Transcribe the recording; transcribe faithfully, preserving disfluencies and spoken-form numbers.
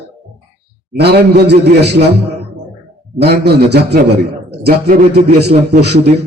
নারায়ণগঞ্জে দিয়ে আসলাম, নারায়ণগঞ্জ না, যাত্রাবাড়ি, যাত্রাবাড়িতে দিয়ে আসলাম পরশুদিন।